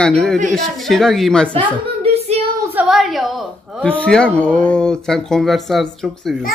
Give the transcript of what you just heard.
Yani öyle ışık şeyler giymezsin sen. Ben bunun düz siyah olsa var ya o. Düz siyah mı? Oo, sen Converse tarzı çok seviyorsun.